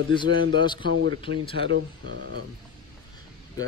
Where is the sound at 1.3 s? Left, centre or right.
Right.